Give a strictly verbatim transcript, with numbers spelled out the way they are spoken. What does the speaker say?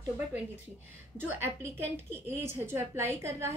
October twenty three. जो applicant की as है, जो अप्लाई कर रहा है।